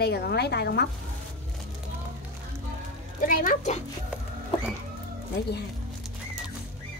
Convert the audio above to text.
Đây rồi con lấy tay con móc. Vô đây móc cho. Để chị hai.